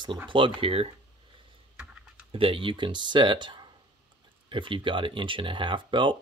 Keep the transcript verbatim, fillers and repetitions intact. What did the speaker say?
This little plug here that you can set if you've got an inch and a half belt.